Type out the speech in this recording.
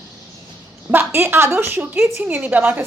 বা এই আদর্শ কে ছিনিয়ে নেবে আমার কাছ?